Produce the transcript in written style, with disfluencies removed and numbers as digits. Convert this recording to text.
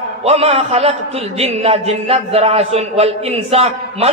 ওয়া মা খালাকতুল জিন্না, জিন্নাত যারা আছইন, ওয়াল ইনসা,